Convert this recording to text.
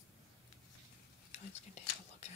You guys can take a look at.